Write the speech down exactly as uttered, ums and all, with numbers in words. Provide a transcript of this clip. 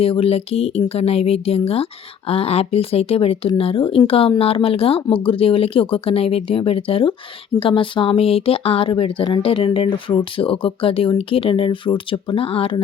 దేవుళ్ళకి ఇంకా నైవేద్యంగా యాపిల్స్ అయితే పెడుతున్నారు. ఇంకా నార్మల్గా ముగ్గురు దేవుళ్ళకి ఒక్కొక్క నైవేద్యం పెడతారు. ఇంకా మా స్వామి అయితే ఆరు పెడతారు. అంటే రెండు రెండు ఫ్రూట్స్ ఒక్కొక్క దేవునికి రెండు రెండు ఫ్రూట్స్ చొప్పున ఆరు.